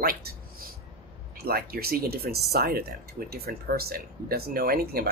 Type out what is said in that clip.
Light. Like you're seeing a different side of them to a different person who doesn't know anything about.